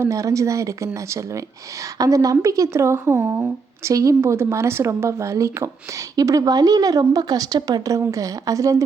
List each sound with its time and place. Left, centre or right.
0.0 s speech: right